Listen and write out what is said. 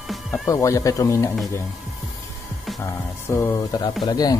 Apa wayar Petrominax ni geng. So tak ada apa lah geng.